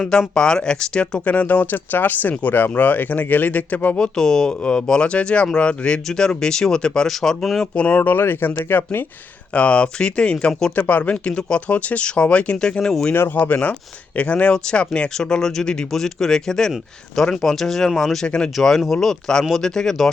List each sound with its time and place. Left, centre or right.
0.0 s speech: centre
1.2 s speech: left
3.9 s speech: centre
7.1 s speech: centre
7.8 s speech: left
8.2 s speech: left
9.5 s speech: left
10.8 s speech: left; by 12.9 s centre
13.3 s speech: left
14.5 s speech: centre
18.3 s speech: centre
18.6 s speech: centre